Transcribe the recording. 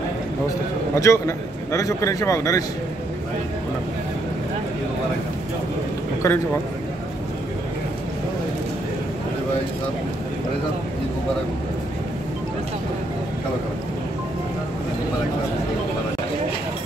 నమస్తే అజో నరేష్, ఒక్క నిమిషం ఆగు. నరేష్, ఒక్క నిమిషం ఆగు. भाई साहब, ईद मुबारक। चलो चलो, ईद मुबारक।